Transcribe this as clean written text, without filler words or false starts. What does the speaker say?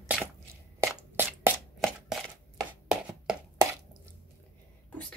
Pousse.